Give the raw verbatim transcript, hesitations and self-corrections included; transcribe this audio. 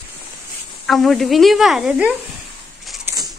अब मुठ भी नहीं पा रहे थे।